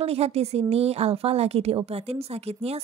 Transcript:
Lihat di sini Alfa lagi diobatin sakitnya.